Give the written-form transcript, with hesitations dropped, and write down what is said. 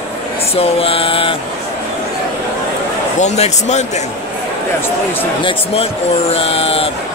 So, well, next month then. Yes, please do. Next month or